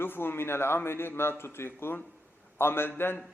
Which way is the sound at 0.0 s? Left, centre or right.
Left.